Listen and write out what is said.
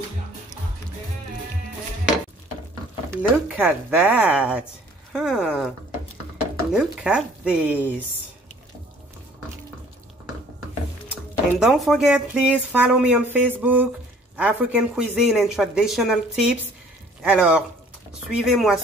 Look at that. Huh. Look at this. And don't forget, please follow me on Facebook, African Cuisine and Traditional Tips. Alors, suivez-moi.